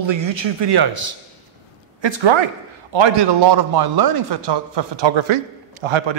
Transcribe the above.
The YouTube videos. It's great. I did a lot of my learning for photography. I hope I